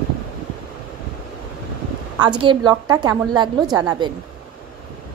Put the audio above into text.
আজকের ব্লগটা কেমন লাগলো জানাবেন।